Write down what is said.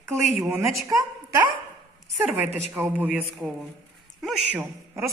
Клейоночка та серветочка обов'язково. Ну що,